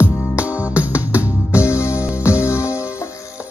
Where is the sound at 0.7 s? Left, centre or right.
Right.